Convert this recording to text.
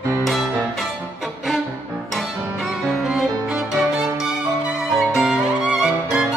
(no speech)